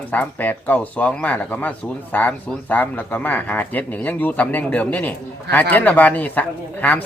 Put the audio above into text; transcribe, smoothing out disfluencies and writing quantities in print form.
38 92มาแล้วก็มา03 03แล้วก็มา57นี่ยังอยู่ตำแหน่งเดิมนี่นี่57ละบาดนี้หาม